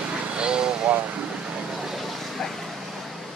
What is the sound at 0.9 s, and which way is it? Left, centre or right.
Air conditioning, right.